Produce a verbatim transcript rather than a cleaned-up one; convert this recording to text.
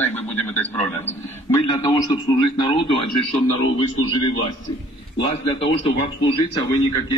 И мы будем это исправлять. Мы для того, чтобы служить народу, а не чтобы народ, вы служили власти. Власть для того, чтобы вам служить, а вы никакие.